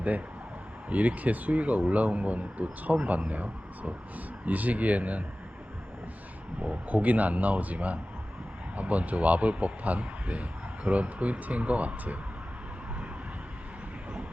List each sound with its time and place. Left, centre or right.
0.9 s speech: right
6.8 s speech: right